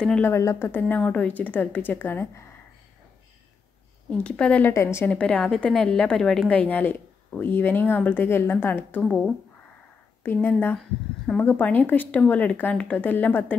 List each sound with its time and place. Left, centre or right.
0.2 s speech: left
0.7 s speech: left
4.1 s a woman's voice: centre
4.6 s speech: left
5.0 s a woman's voice: centre
6.5 s speech: left
9.0 s a woman's voice: centre
10.2 s speech: left